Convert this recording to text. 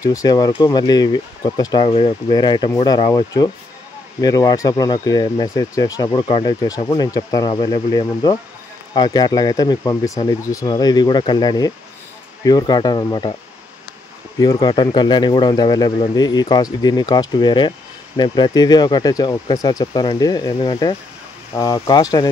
చూసే వరకు మళ్ళీ కొత్త స్టాక్ వేరే ఐటమ్ కూడా రావచ్చు. మీరు వాట్సాప్లో నాకు మెసేజ్ చేసినప్పుడు, కాంటాక్ట్ చేసినప్పుడు నేను చెప్తాను అవైలబుల్ ఏముందో, ఆ క్యాట్లాగ్ అయితే మీకు పంపిస్తాను. ఇది చూస్తున్నారు, ఇది కూడా కళ్యాణి ప్యూర్ కాటన్ అనమాట. ప్యూర్ కాటన్ కళ్యాణి కూడా ఉంది, అవైలబుల్ ఉంది. ఈ కాస్ట్, దీని కాస్ట్ వేరే. నేను ప్రతిదీ ఒకటే ఒక్కసారి చెప్తానండి, ఎందుకంటే కాస్ట్ అనేది.